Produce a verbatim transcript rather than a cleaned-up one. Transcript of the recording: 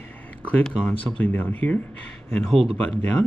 Click on something down here and hold the button down.